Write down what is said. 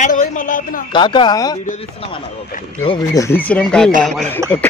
కాకా వీడియో తీస్తున్నాం కాకా.